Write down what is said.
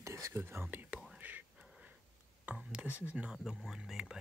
Disco Zombie plush. This is not the one made by